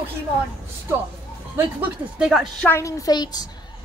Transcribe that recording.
Pokemon stuff. Like, look at this. They got Shining Fates.